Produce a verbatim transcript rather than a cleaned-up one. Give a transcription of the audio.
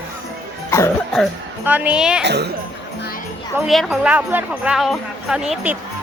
ตอนนี้ โรงเรียนของเราเพื่อนของเรา ตอนนี้ติด